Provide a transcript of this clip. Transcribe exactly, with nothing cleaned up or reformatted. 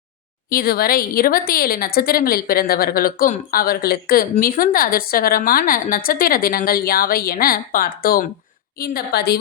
இதுவரை இருபத்தி ஏழு நட்சத்திரங்களில் பிறந்தவர்களுக்கும் அவர்களுக்கு மிகுந்த அதிர்ஷ்டகரமான நட்சத்திர தினங்கள் யாவை என பார்த்தோம். இந்த பதிவு.